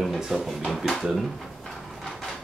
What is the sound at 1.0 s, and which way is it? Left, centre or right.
Drawer open or close, centre.